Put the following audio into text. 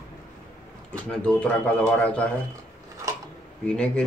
इसमें दो तरह का दवा रहता है, पीने के।